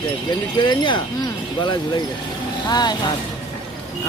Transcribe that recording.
Bandage করে নিয়ে গলায় ঝুলাই গেছে। হ্যাঁ।